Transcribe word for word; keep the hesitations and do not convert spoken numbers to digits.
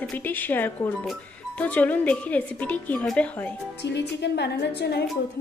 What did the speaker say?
রেসিপিটি শেয়ার করব। তো চলুন দেখি রেসিপিটি কিভাবে হয়। চিলি চিকেন বানানোর জন্য আমি প্রথমে